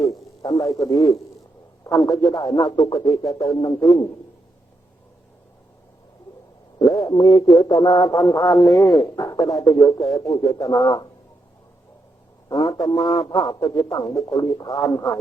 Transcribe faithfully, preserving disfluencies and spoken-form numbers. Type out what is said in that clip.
ชั้นใดก็ดี ท่านก็จะได้ณสุคติแก่ตนทั้งสิ้น และมีเจตนาทำทานนี้ก็ได้ประโยชน์แก่ผู้เจตนา อาตมาภาพก็จะตั้งบุคลิทานให้